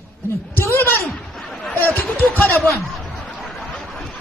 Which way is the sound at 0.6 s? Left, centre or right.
Left.